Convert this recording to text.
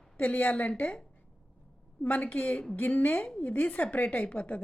తెలియాలంటే మనకి గిన్నె ఇది సెపరేట్ అయిపోతుంది.